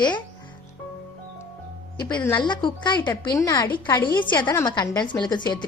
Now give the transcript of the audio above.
இப்போ இது நல்லா குக் ஆகிட்ட பின்னாடி கடைசியாக தான் நம்ம கண்டென்ஸ் மில்க் சேர்த்து.